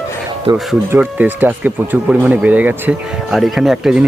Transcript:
তো সূর্যর তেজটা আজকে প্রচুর পরিমাণে বেড়ে গেছে। আর এখানে একটা জিনিস।